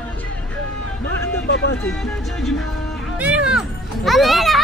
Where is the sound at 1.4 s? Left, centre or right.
Left.